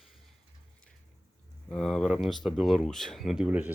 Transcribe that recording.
Виробництво Білорусь. Не дивлячись.